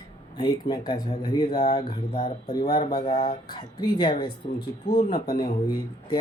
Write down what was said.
एकमेकाच्या घरी जा, घरदार परिवार बघा. खात्री ज्यावेळेस तुमची पूर्णपणे होईल त्या.